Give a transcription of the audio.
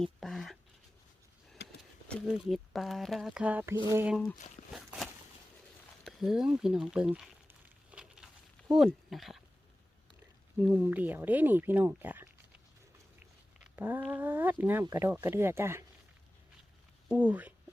ห็ดป่า เจอเห็ดป่าราคาแพง เบิ่งพี่น้องเบิ่ง พู้นนะคะ หยุ่มเดียวเด้นี่พี่น้องจ้ะ ป๊าด งามกระดอกกระเดือจ้ะ อุ้ย